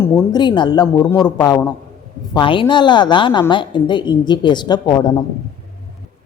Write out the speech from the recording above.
முந்திரி நல்லா முறுமுறுப்பாகணும். ஃபைனலாக தான் நம்ம இந்த இஞ்சி பேஸ்ட்டை போடணும்.